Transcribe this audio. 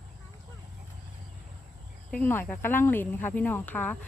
เล็กหน่อยก็กำลังเล่นค่ะพี่น้องคะ